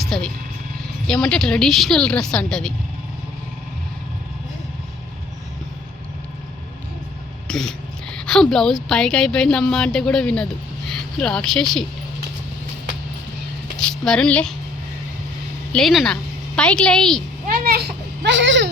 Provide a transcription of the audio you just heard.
వస్తుంది. ఏమంటే traditional dress అంటది. బ్లౌజ్ పైకి అయిపోయిందమ్మా అంటే కూడా వినదు రాక్షసి. వరుణ్ లే, లేనన్నా పైకి లేయి.